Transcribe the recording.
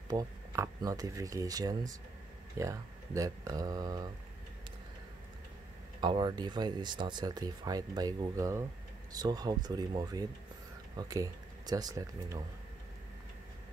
Pop up notifications, yeah, that our device is not certified by Google. So how to remove it? Okay, just let me know.